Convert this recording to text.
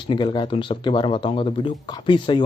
निकल गया है, तो उन सबके बारे में बताऊंगा। तो वीडियो काफ़ी सही।